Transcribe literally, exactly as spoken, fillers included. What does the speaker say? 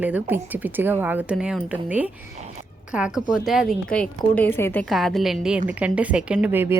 లేదు, పిచ్చి పిచ్చిగా వాగుతూనే ఉంటుంది. కాకపోతే అది ఇంకా ఎక్కువ డేస్ అయితే కాదులేండి, ఎందుకంటే సెకండ్ బేబీ.